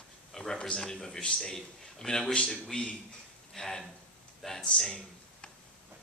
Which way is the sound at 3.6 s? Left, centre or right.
Centre.